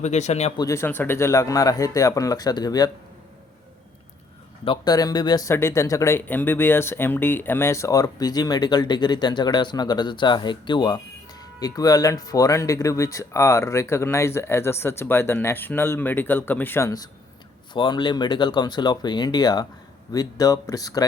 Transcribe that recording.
Qualification या पोझिशनसाठी जे लागणार आहे ते आपण लक्षात घेऊयात. डॉक्टर MBBSसाठी त्यांच्याकडे MBBS, MD, MS or PG medical degree त्यांच्याकडे असणं गरजेचं आहे किंवा equivalent foreign degree which are recognized as a such by the National Medical Commissions, formerly Medical Council of India, with the prescribed.